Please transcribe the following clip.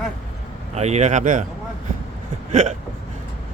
เอาดีนะครับเด้อ